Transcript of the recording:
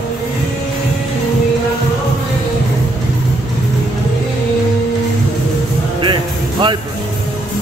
Bien, high press.